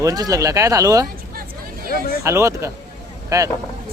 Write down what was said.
वंचीच लागला. काय हलवा हलवत का काय?